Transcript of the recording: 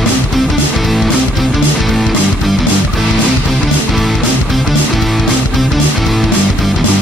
(no speech)